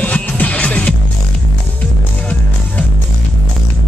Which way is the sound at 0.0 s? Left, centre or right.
Left.